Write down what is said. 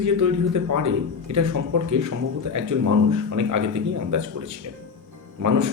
যে তৈরি হতে পারে এটা সম্পর্কে সম্ভবত একজন মানুষ অনেক আগে থেকেই আন্দাজ করেছিলেন। মানুষ।